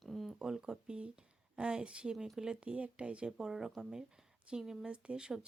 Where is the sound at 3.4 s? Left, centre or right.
Centre.